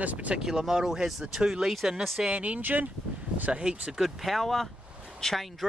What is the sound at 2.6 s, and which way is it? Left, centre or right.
Speech, right.